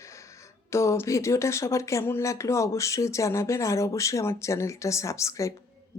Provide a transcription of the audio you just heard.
তো ভিডিওটা সবার কেমন লাগলো অবশ্যই জানাবেন, আর অবশ্যই আমার চ্যানেলটা সাবস্ক্রাইব।